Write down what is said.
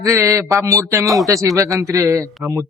ಪಾಪ 3 ಟೈಮ್ ಊಟ ಸಿಗ್ಬೇಕಂತ್ರಿ.